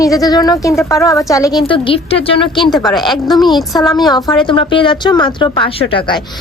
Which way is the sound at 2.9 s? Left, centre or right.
Centre.